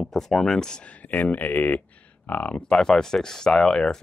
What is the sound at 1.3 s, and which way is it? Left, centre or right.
Speech, left.